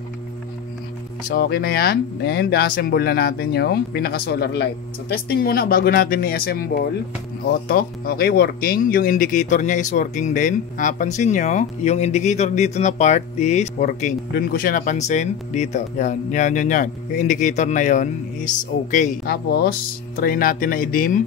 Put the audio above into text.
So okay na yan. And assemble na natin yung pinaka solar light. So testing muna bago natin i-assemble. Auto. Okay, working. Yung indicator niya is working din. Pansin nyo, yung indicator dito na part is working. Doon ko siya napansin dito. Yan, yan, yan, yan. Yung indicator na yon is okay. Tapos, try natin na i-dim.